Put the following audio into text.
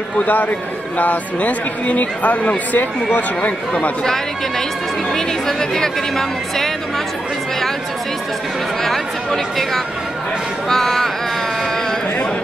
Poudarek na slovenskih vinih ali na vseh mogoče, ne vem, kako imate to. Poudarek je na istrskih vinih, zaradi tega, ker imamo vse domače proizvajalce, vse istrske proizvajalce, poleg tega pa.